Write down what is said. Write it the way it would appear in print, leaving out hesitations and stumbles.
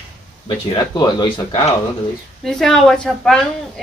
Bachillerato lo hizo acá o dónde lo hizo? Lo hice en Ahuachapán.